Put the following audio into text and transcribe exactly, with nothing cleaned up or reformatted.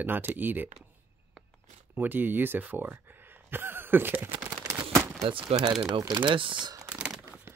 Not to eat it. What do you use it for? Okay, let's go ahead and open this.